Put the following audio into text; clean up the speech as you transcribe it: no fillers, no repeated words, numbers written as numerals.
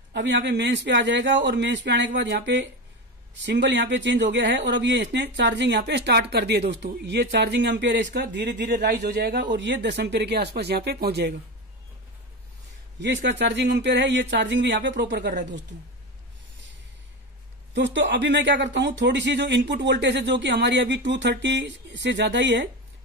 अब यहाँ पे मेंस पे आ जाएगा और मेंस पे आने के बाद यहाँ पे सिंबल यहाँ पे चेंज हो गया है और अब ये इसने चार्जिंग यहाँ पे स्टार्ट कर दी है दोस्तों। ये चार्जिंग एम्पियर है इसका धीरे धीरे राइज हो जाएगा और ये 10 एम्पियर के आसपास यहाँ पे पहुंच जाएगा। ये इसका चार्जिंग एम्पियर है, ये चार्जिंग भी यहाँ पे प्रॉपर कर रहा है दोस्तों। दोस्तों अभी मैं क्या करता हूँ, थोड़ी सी जो इनपुट वोल्टेज है जो कि हमारी अभी 230 से ज्यादा ही है,